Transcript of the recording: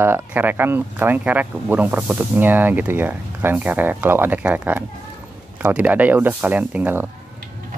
Kerekan, kalian kerek burung perkututnya gitu ya. Kalian kerek kalau ada kerekan. Kalau tidak ada ya udah kalian tinggal.